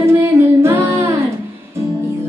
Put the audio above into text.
En el mar.